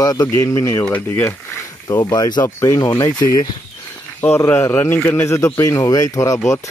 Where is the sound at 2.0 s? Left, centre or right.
Left.